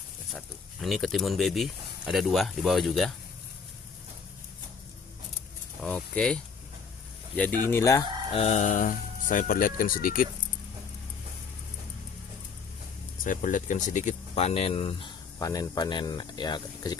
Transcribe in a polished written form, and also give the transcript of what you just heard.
Satu. Ini ketimun baby, ada dua di bawah juga. Oke. Jadi inilah saya perlihatkan sedikit. Saya perlihatkan sedikit panen ya.